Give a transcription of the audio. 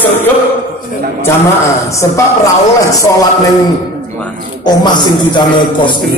Sregep jamaah, sebab ra oleh salat ning omah sing didamel kos.